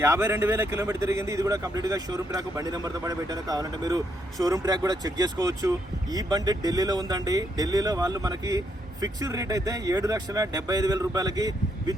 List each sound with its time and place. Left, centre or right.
0.0 s speech: centre